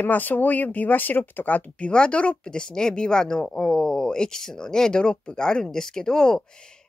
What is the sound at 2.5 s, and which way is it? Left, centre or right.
Speech, left.